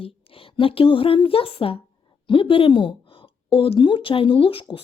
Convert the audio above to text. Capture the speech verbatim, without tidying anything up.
На кілограм м'яса ми беремо одну чайну ложку.